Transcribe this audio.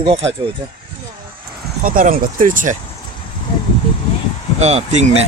거 가져오자. 커다란 거 뜰채. 어, big man.